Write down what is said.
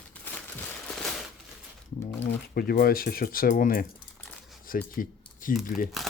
Ну, сподіваюся, що це вони. Це ті тіглі.